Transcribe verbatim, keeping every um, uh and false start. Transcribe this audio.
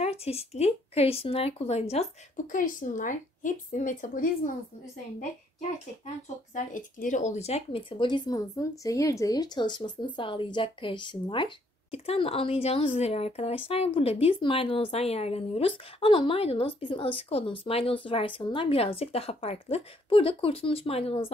Çeşitli karışımlar kullanacağız. Bu karışımlar hepsi metabolizmanızın üzerinde gerçekten çok güzel etkileri olacak. Metabolizmanızın cayır cayır çalışmasını sağlayacak karışımlar. Başlıktan da anlayacağınız üzere arkadaşlar, burada biz maydanozdan yararlanıyoruz. Ama maydanoz bizim alışık olduğumuz maydanoz versiyonundan birazcık daha farklı. Burada kurutulmuş maydanozdan